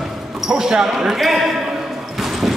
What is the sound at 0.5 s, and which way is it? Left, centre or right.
Speech, centre.